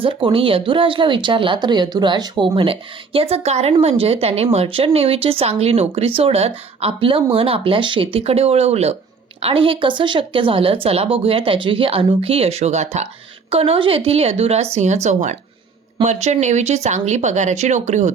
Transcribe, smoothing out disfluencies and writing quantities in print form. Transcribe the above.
जर कोणी यदुराजला विचारला तर यदुराज हो म्हणे. याचं कारण म्हणजे त्याने मर्चंट नेव्हीची चांगली नोकरी सोडत आपलं मन आपल्या शेतीकडे वळवलं. आणि हे कसं शक्य झालं, चला बघूया त्याची ही अनोखी यशोगाथा. कनौज येथील यदुराज सिंह चव्हाण मर्चंट नेव्हीची चांगली पगाराची नोकरी होती.